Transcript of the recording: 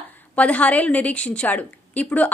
16 ఏళ్లు నిరీక్షించాడు. ఇప్పుడు.